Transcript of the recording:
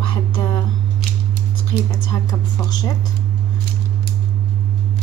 واحد تقيبات هكا ب fourchette.